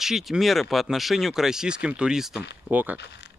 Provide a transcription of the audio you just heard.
Меры по отношению к российским туристам. О как.